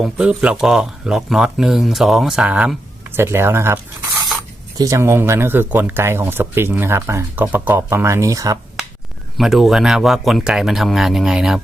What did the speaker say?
งปุ๊บเราก็ล็อกน็อต1 2 3เสร็จแล้วนะครับ ที่จะงงกันก็คือกลไกของสปริงนะครับก็ประกอบประมาณนี้ครับ มาดูกันนะครับว่ากลไกมันทำงานยังไงนะครับ